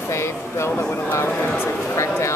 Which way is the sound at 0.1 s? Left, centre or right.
Left.